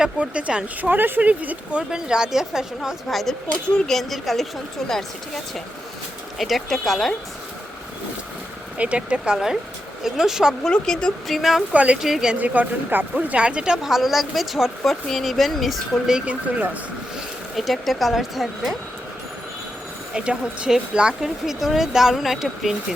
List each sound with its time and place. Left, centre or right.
0.0 s speech: centre
1.9 s speech: centre
3.8 s speech: centre
6.4 s speech: centre
8.8 s speech: centre
10.6 s speech: centre
11.7 s speech: right
12.0 s speech: centre
12.4 s speech: right
13.1 s speech: centre
16.1 s speech: right
17.7 s speech: centre
20.1 s speech: centre